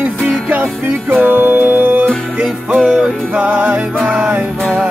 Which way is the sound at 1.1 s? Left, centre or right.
Right.